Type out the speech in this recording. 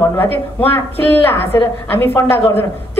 भन्नुभएको थियो, उहाँ खिल्ला हाँसेर हामी फन्डा गर्दैनौँ। त्यो।